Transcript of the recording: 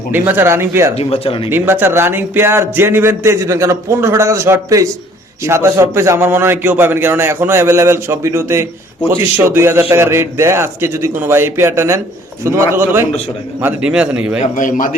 ডিম বাচ্চা running pair. ডিম বাচ্চা রানিং। ডিম বাচ্চা রানিং পেয়ার, যে নিবেন তে জিতবেন, কেন 1500 টাকা শর্ট পিস, সাদা শর্ট পিস আমার মনে হয় কেউ পাবেন, কেননা এখনো অ্যাভেলেবেল সব ভিডিওতে 2500 2000 টাকা রেট দেয়। আজকে যদি কোনো ভাই এই পেয়ারটা নেন শুধুমাত্র কত ভাই? 1500 টাকা। মাঝে ডিমে আছে নাকি ভাই? হ্যাঁ ভাই, মাদি।